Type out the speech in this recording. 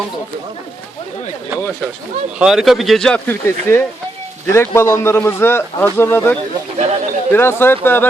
Demek ki yavaş açmamız lazım. Harika bir gece aktivitesi. Dilek balonlarımızı hazırladık. Biraz sonra hep beraber.